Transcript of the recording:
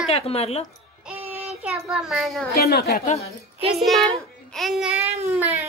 काक मारलो? केना काक? कैसे मारो?